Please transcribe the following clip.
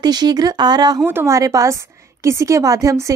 शीघ्र आ रहा हूँ तुम्हारे पास किसी के माध्यम से।